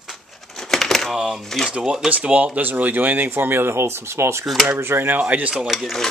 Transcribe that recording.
This DeWalt doesn't really do anything for me other than hold some small screwdrivers right now. I just don't like getting really